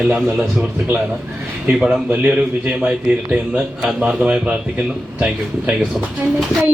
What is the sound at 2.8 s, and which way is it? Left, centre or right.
Speech, centre.